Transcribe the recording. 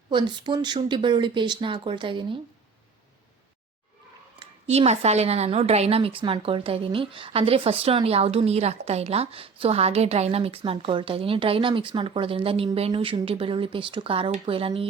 ಒಂದು ಸ್ಪೂನ್ ಶುಂಠಿ ಬೆಳ್ಳುಳ್ಳಿ ಪೇಸ್ಟ್ನ ಹಾಕ್ಕೊಳ್ತಾ ಇದ್ದೀನಿ. ಈ ಮಸಾಲೆನ ನಾನು ಡ್ರೈನ ಮಿಕ್ಸ್ ಮಾಡ್ಕೊಳ್ತಾ ಇದ್ದೀನಿ. ಅಂದರೆ ಫಸ್ಟು ನಾನು ಯಾವುದೂ ನೀರು ಹಾಕ್ತಾ ಇಲ್ಲ. ಸೊ ಹಾಗೆ ಡ್ರೈನ ಮಿಕ್ಸ್ ಮಾಡ್ಕೊಳ್ತಾ ಇದ್ದೀನಿ. ಡ್ರೈನ ಮಿಕ್ಸ್ ಮಾಡ್ಕೊಳ್ಳೋದ್ರಿಂದ ನಿಂಬೆಹಣ್ಣು, ಶುಂಠಿ ಬೆಳ್ಳುಳ್ಳಿ ಪೇಸ್ಟು, ಖಾರ, ಉಪ್ಪು ಎಲ್ಲ.